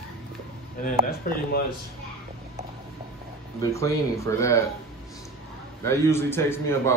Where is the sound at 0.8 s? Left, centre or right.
Left.